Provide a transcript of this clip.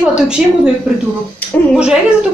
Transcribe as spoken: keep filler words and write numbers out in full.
А ти взагалі як придурок. Боже, як я за.